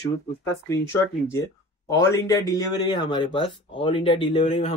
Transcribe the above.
Shoes, उसका screenshot लीजिए। All India delivery है हमारे पास, all India delivery में।